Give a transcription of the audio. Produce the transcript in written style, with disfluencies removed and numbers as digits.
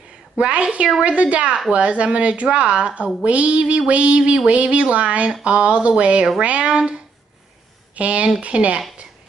Right here where the dot was, I'm going to draw a wavy, wavy, wavy line all the way around and connect.